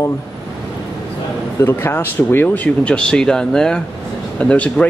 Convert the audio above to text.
On little caster wheels you can just see down there, and there's a great